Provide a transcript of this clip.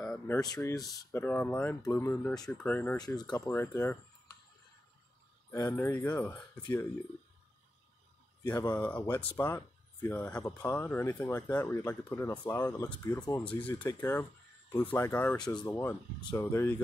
Nurseries that are online. Blue Moon Nursery, Prairie Nursery, is a couple right there. And there you go. If you have a wet spot, if you have a pond or anything like that where you'd like to put in a flower that looks beautiful and is easy to take care of, Blue Flag Iris is the one. So there you go.